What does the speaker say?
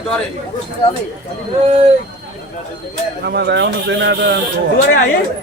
আমার।